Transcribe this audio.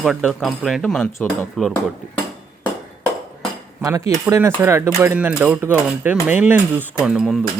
పడ్డ కంప్లైంట్ మనం చూద్దాం. ఫ్లోర్ కొట్టి మనకి ఎప్పుడైనా సరే అడ్డుపడిందని డౌట్గా ఉంటే మెయిన్ లైన్ చూసుకోండి ముందు.